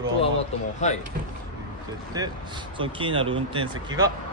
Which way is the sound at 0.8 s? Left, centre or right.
Left.